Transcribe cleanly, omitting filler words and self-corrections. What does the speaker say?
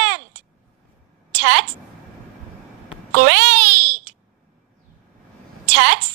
That's great. That's.